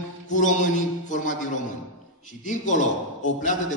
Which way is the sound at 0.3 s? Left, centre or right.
Left.